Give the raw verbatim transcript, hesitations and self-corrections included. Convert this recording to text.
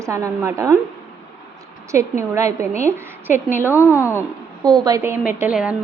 అనమాట. చట్నీ కూడా అయిపోయింది. చట్నీలో పోపు అయితే ఏం పెట్టలేదు.